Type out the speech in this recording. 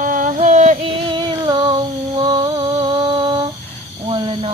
Illallah.